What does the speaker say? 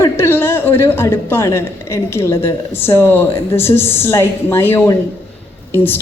തൊട്ടുള്ള ഒരു അടുപ്പാണ് എനിക്കുള്ളത്. So this is like my own.